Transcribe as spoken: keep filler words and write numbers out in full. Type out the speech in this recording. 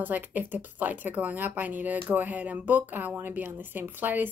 Was like, if the flights are going up, I need to go ahead and book. I want to be on the same flight as